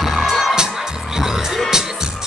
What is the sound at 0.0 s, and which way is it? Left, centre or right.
Music, centre.